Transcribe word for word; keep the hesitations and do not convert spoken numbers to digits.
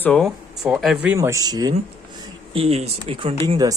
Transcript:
So for every machine, it is including the